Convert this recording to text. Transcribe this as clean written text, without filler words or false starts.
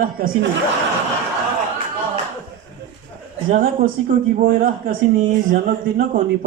راہ کاسینی۔ ژاغہ کوسیکو کی بوئے راہ کاسینی، ژانوت دی نو کونی۔